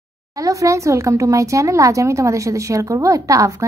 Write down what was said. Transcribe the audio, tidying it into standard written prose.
Hello friends, welcome to my channel. আজ আমি তোমাদের সাথে শেয়ার করব একটা আফগান।